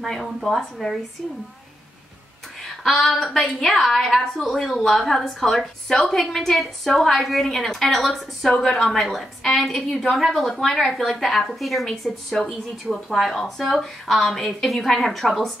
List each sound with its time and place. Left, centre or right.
0.0 s a woman's voice: centre
2.8 s a woman's voice: centre